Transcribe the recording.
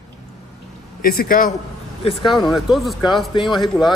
Esse carro não, né? Todos os carros têm uma regulagem.